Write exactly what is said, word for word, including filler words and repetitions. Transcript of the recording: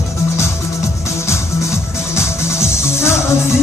そう。